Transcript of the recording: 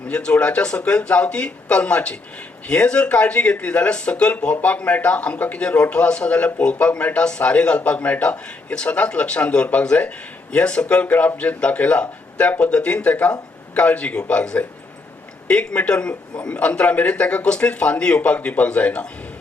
म्हणजे जोडाच्या सकयल जावं ती कलमाची. हे जर काळजी घेतली जाल्यार सकयल भोंवपाक मेळटा, आमकां कितें रोठो आसा जाल्यार पळोवपाक मेळटा, सारें घालपाक मेळटा. हे सदांच लक्षांत दवरपाक जाय. हे सकयल ग्राफ जे दाखयला त्या पद्दतीन ताका काळजी घेवपाक जाय. 1 मिटर अंतरा मेरेन ताका कसलीच फांदी येवपाक दिवपाक जायना.